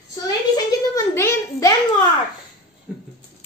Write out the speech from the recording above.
So ladies and gentlemen, Denmark.